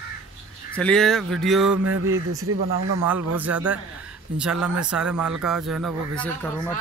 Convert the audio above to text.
चलिए वीडियो में भी दूसरी बनाऊंगा, माल बहुत ज़्यादा है। इंशाल्लाह मैं सारे माल का जो है ना वो विज़िट करूंगा।